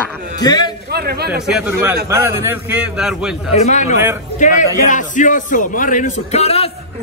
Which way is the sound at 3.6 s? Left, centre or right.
Left.